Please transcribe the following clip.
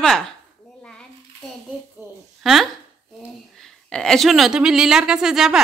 যাবা? হ্যাঁ, শোনো, তুমি লীলার কাছে যাবা?